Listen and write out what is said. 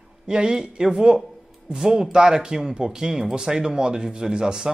E aí eu vou voltar aqui um pouquinho, vou sair do modo de visualização.